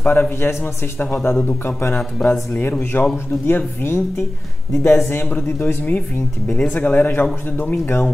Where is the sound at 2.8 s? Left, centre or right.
Left.